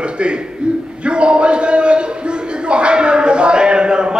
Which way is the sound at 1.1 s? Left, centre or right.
Right.